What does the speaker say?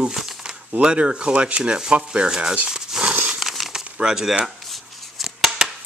Letter collection that Puff Bear has. Roger that.